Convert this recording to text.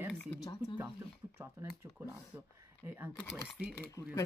Sì, pucciato nel cioccolato. E anche questi, curiosamente.